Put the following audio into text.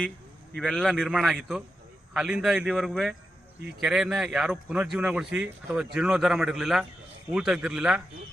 ಇವೆಲ್ಲ ನಿರ್ಮಾಣ ಆಗಿತ್ತು. ಅಲ್ಲಿಂದ ಇಲ್ಲಿವರೆಗೂ ಈ ಕೆರೆಯನ್ನು ಯಾರೂ ಪುನರ್ಜೀವನಗೊಳಿಸಿ ಅಥವಾ ಜೀರ್ಣೋದ್ಧಾರ ಮಾಡಿರಲಿಲ್ಲ, ಹೂಳು ತೆಗೆದಿರಲಿಲ್ಲ.